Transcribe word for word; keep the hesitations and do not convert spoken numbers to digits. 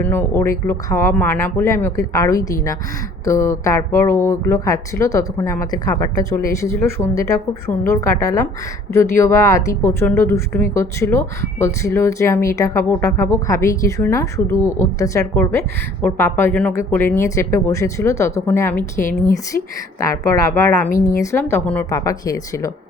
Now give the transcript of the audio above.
জন্য ওর এগুলো খাওয়া মানা বলে আমি ওকে আরোই দিই না। তো তারপর ও ওগুলো খাচ্ছিলো, ততক্ষণে আমাদের খাবারটা চলে এসেছিলো। সন্ধ্যেটা খুব সুন্দর কাটালাম, যদিও বা আদি প্রচণ্ড দুষ্টুমি করছিল, বলছিল যে আমি এটা খাবো ওটা খাবো, খাবেই কিছু না, শুধু অত্যাচার করবে। ওর পাপা ওই জন্য ওকে কোলে নিয়ে চেপে বসেছিলো, ততক্ষণে আমি খেয়ে নিয়েছি। তারপর আবার আমি নিয়েছিলাম, তখন ওর পাপা খেয়েছিল।